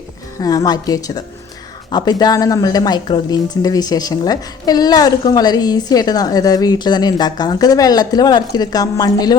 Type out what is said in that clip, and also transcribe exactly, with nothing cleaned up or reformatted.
മാറ്റി വെച്ചത്. അപ്പോൾ ഇതാണ് നമ്മളുടെ മൈക്രോ ഗ്രീൻസിന്റെ വിശേഷങ്ങൾ. എല്ലാവർക്കും വളരെ ഈസി ആയിട്ട് ഇത് വീട്ടിൽ തന്നെ ഉണ്ടാക്കാം. നമുക്കിത് വെള്ളത്തിൽ വളർത്തിയെടുക്കാം, മണ്ണിൽ.